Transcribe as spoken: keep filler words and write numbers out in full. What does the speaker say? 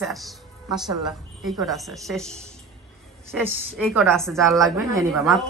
মাশাআল্লাহ, এই কটা আছে, শেষ শেষ, এই কটা আছে, যার লাগবে নিয়ে নিবা। মাত্র।